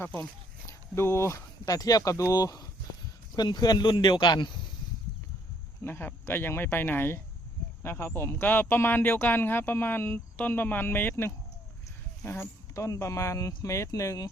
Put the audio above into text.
ครับผม ดูแต่เทียบกับดู เพื่อนๆรุ่นเดียวกัน นะครับ ก็ยังไม่ไปไหน นะครับผมก็ประมาณเดียวกันครับ ประมาณต้นประมาณเมตรหนึ่ง นะครับ ต้นประมาณเมตรหนึ่ง